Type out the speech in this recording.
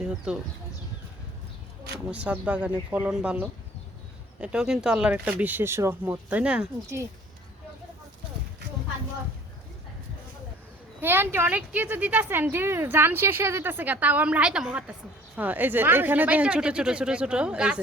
যেহেতু আমার ছাদ বাগানে ফলন ভালো, এটাও কিন্তু আল্লাহর একটা বিশেষ রহমত, তাই না? জি। হ্যাঁ আন্টি, অনেক কিছু দিতাছেন, জান শেষ হয়ে যেতেছে গা, তাও আমরা হাইতাম পারতাছি। হ্যাঁ, এই যে এখানে দেখেন ছোট ছোট ছোট ছোট, এই যে।